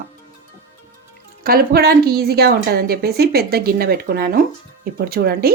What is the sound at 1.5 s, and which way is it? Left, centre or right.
A woman's voice, right.